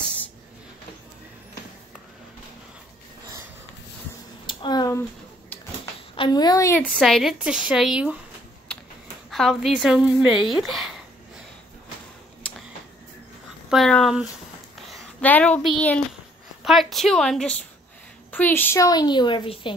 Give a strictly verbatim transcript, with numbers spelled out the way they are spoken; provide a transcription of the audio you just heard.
Um, I'm really excited to show you how these are made. But, um, that'll be in part two. I'm just pre-showing you everything.